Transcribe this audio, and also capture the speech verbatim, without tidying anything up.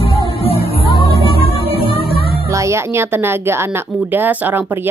Layaknya tenaga anak muda, seorang pria.